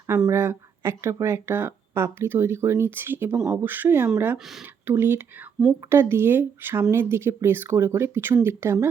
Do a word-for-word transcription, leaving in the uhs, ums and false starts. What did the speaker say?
আমরা একটার পর একটা পাপড়ি তৈরি করে নিচ্ছি এবং অবশ্যই আমরা তুলির মুখটা দিয়ে সামনের দিকে প্রেস করে করে পিছন দিকটা আমরা।